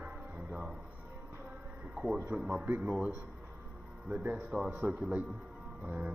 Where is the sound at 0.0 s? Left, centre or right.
Right.